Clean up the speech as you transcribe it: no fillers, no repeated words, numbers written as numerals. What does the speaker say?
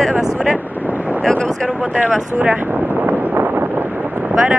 De basura. Tengo que buscar un bote de basura para